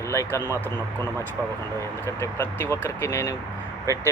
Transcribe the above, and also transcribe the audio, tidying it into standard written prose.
Bell icon మాత్రం నొక్కకుండా మర్చిపోకండి. ఎందుకంటే ప్రతి ఒక్కరికి నేను పెట్టే.